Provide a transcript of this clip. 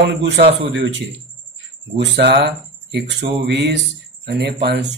ગુસા શોધ્યો છે. ગુસા 120 અને 500.